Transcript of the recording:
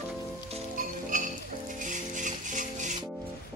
(no speech)